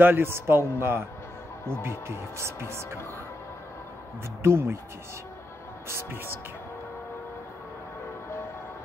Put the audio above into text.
Дали сполна убитые в списках. Вдумайтесь в списки.